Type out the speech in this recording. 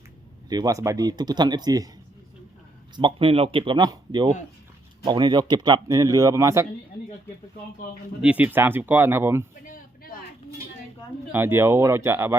หรือว่าสบายดีทุกๆท่าน FC บล็อกนี้เราเก็บกลับเนาะเดี๋ยวบล็อกนี้เราเก็บกลับนี่เหลือประมาณสัก อันนี้ก็เก็บไปกองกองกัน 20-30ก้อนนะครับผมเดี๋ยวเราจะเอาไว้